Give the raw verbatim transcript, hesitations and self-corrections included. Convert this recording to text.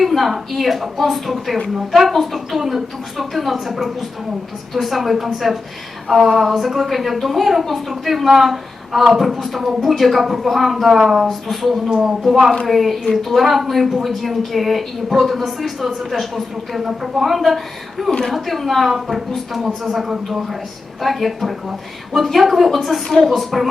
І конструктивна. Так, конструктивна, конструктивна — це, припустимо, той самий концепт а, закликання до миру, конструктивна, а, припустимо, будь-яка пропаганда стосовно поваги і толерантної поведінки, і проти насильства — це теж конструктивна пропаганда. Ну, негативна, припустимо, це заклик до агресії, так, як приклад. От як ви оце слово сприймаєте?